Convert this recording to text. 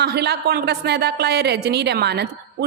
മഹിളാ കോൺഗ്രസ് നേതാക്കളായ രജനി രമാനന്ദ്,